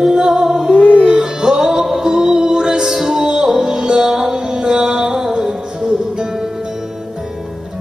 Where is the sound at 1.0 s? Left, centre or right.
Right.